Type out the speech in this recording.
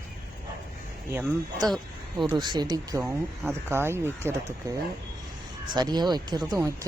எந்த ஒரு செடிக்கும் அது காய் வைக்கிறதுக்கு சரியாக வைக்கிறதும்.